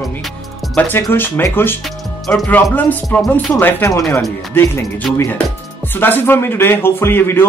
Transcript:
बच्चे खुश, मैं खुश, और प्रॉब्लम्स तो लाइफ टाइम होने वाली है, देख लेंगे जो भी है। So that's it for me today. Hopefully ये वीडियो।